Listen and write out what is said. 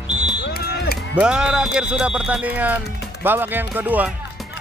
Berakhir sudah pertandingan babak yang kedua.